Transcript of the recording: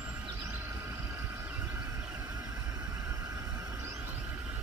(no speech)